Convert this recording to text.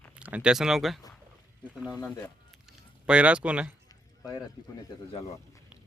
आणि त्याचं नाव काय? त्याचं नाव नांद्या. पैराज कोण आहे? पायरा तिकून आहे त्याचा जलवा.